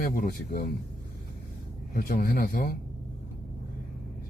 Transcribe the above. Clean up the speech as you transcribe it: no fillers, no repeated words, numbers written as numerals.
맵으로 지금 설정을 해놔서.